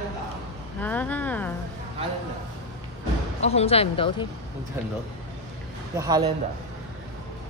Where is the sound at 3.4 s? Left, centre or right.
Centre.